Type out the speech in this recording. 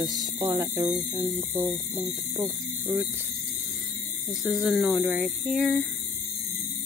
Just fall at the root and grow multiple roots. This is a node right here.